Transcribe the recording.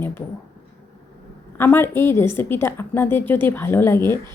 নেব। আমার এই রেসিপিটা আপনাদের যদি ভালো লাগে,